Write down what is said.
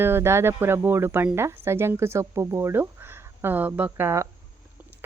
ದಾದ ಪೂರ ಬೋಡು ಪಂಡ ಸಜಂಕ್ ಸೊಪ್ಪು ಬೋಡು, ಬೊಕ.